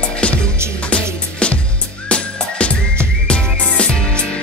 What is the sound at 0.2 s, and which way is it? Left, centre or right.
Music, left.